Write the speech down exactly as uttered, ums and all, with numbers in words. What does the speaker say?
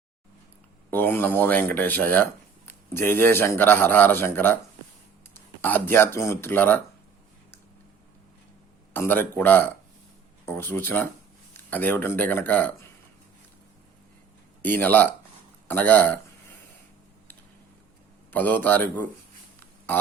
ఓం నమో వెంకటేశాయ. జయ జయ శంకర, హరహర శంకర. ఆధ్యాత్మిక మిత్రులారా, అందరికి కూడా ఒక సూచన. అదేమిటంటే కనుక, ఈ నెల అనగా పదో తారీఖు.